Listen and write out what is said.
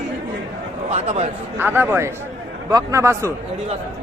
আধা বয়স। আধা বয়স, বকনা বাছুর।